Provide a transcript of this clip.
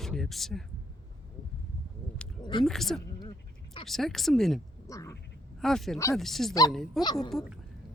Hepsi. Değil mi kızım? Güzel kızım benim. Aferin. Hadi siz de oynayın. Hop hop hop.